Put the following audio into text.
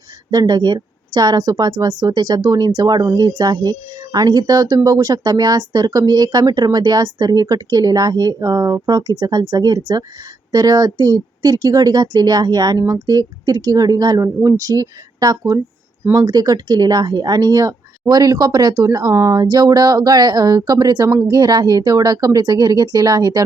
दंडघेर 4 असो 5 असो, त्याच्यात 2 इंच वाढवून घ्यायचं आहे. आणि इथं तुम्ही बघू शकता मी अस्तर कमी 1 मीटरमध्ये अस्तर हे कट केलेलं आहे फ्रॉकीचं खालचं घेरचं. तर ती तिरकी घडी घातलेली आहे आणि मग ते तिरकी घडी घालून उंची टाकून मग ते कट केलेलं आहे. आणि वरील कोपऱ्यातून जेवढं गळ्या कमरेचं मग घेर आहे तेवढा कमरेचा घेर घेतलेला आहे. त्या.